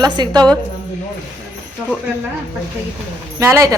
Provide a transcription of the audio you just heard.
ಎಲ್ಲ ಸಿಗ್ತಾವ. ಸೊಪ್ಪೆಲ್ಲ ಫಸ್ಟ್ ತೆಗಿತೀನಿ. ಮ್ಯಾಲೆ ಐತೆ.